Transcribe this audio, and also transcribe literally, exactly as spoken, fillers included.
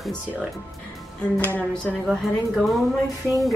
Concealer. And then I'm just gonna go ahead and go on my finger.